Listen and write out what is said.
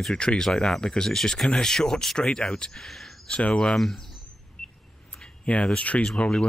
Through trees like that because it's just going to short straight out. So yeah, those trees probably